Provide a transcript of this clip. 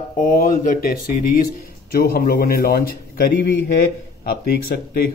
All the test series जो हम लोगों ने लॉन्च करी हुई है, आप देख सकते।